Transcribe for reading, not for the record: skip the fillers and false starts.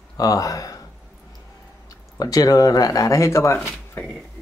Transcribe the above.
Vẫn chưa đá hết các bạn, phải.